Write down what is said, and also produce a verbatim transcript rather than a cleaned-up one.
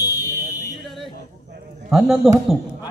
ಹನ್ನೊಂದು ಹತ್ತು.